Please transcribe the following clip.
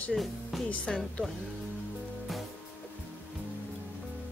是第三段。